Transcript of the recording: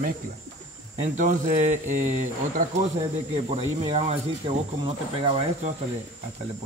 Mezcla. Entonces, otra cosa es de que por ahí me llegaron a decir que vos como no te pegaba esto, hasta le